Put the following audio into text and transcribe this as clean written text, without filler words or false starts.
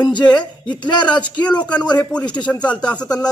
म्हणजे इथल्या राजकीय लोकांवर हे पोलीस स्टेशन चालतं असं त्यांना.